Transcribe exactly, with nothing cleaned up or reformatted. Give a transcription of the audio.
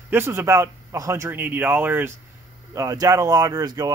This was about a hundred eighty dollars. Uh, data loggers go